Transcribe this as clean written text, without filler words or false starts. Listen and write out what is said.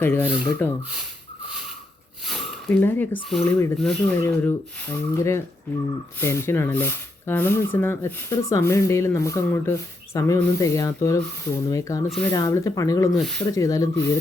കഴുകാനുണ്ട് കേട്ടോ. പിള്ളേരെയൊക്കെ സ്കൂളിൽ വിടുന്നത് വരെ ഒരു ഭയങ്കര ടെൻഷനാണല്ലേ. കാരണം എന്ന് വെച്ചാൽ എത്ര സമയമുണ്ടെങ്കിലും നമുക്കങ്ങോട്ട് സമയമൊന്നും തികയാത്ത പോലെ തോന്നുവേ. കാരണം വെച്ചാൽ രാവിലത്തെ പണികളൊന്നും എത്ര ചെയ്താലും തീരത്തില്ല.